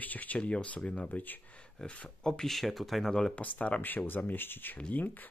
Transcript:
Chcieli ją sobie nabyć, w opisie tutaj na dole postaram się zamieścić link.